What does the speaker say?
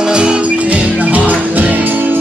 In the hard lane.